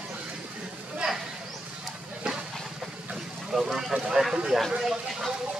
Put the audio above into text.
បើមកខាងដែរទុកយ៉ាង។